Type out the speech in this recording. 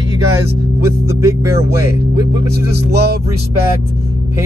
You guys with the Big Bear way, which is just love, respect,